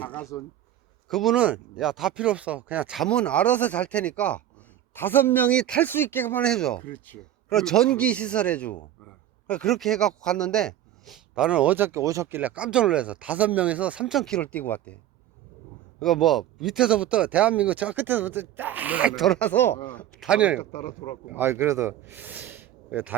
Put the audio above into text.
나가서 그분은 야, 다 필요 없어. 그냥 잠은 알아서 잘 테니까 다섯 명이 탈 수 있게만 해줘. 그렇지. 그리고 전기 시설 해주고. 그렇게 해갖고 갔는데 나는 어저께 오셨길래 깜짝 놀라서 다섯 명이서 3,000km 뛰고 왔대. 그러니까 뭐 밑에서부터 대한민국 저 끝에서부터 쫙 돌아서 다녀요. 따라 돌았구만. 아, 그래서.